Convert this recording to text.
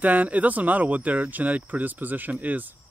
Then it doesn't matter what their genetic predisposition is.